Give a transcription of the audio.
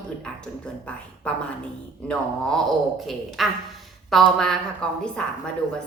อึดอัดจนเกินไปประมาณนี้เนาะโอเคอ่ะต่อมาค่ะกองที่ 3 มาดูกัน